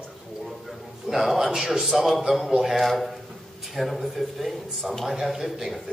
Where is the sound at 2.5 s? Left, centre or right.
Centre.